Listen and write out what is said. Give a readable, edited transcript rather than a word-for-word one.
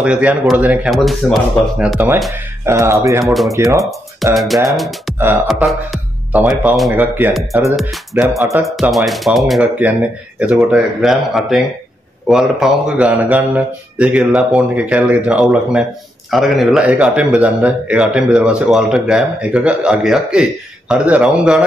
මතක තියාගන්න, ගොඩ දෙනෙක් හැමතිස්සෙම අහන ප්‍රශ්නයක් තමයි අපි හැමෝටම කියනවා ග්‍රෑම් 8ක් තමයි පවුන් එකක් කියන්නේ. හරිද? ග්‍රෑම් 8ක් තමයි පවුන් එකක් කියන්නේ. එතකොට ග්‍රෑම් 8න් ඔයාලට පවුන්ක ගාන ගන්න, ඒක එල්ලා පවුන් එකේ කැල්ල එක තියෙන අවුලක් නෑ. අරගෙන ඉවරලා ඒක 8න් බෙදන්න. ඒක 8න් බෙදලා පස්සේ ඔයාලට ග්‍රෑම් එකක අගයක් එයි. හරිද? රවුම් ගාන.